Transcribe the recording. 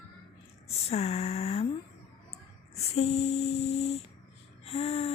3 4 5.